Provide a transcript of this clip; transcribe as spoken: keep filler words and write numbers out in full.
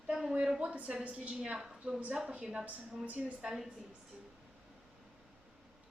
Тема моєї роботи – це дослідження впливу запахів на психоемоційний стан ліцеїстів.